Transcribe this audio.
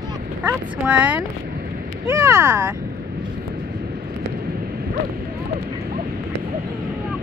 That's one. Yeah.